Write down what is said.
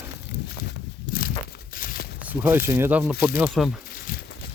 Słuchajcie, niedawno podniosłem